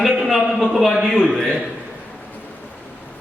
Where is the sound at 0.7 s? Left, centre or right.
Centre.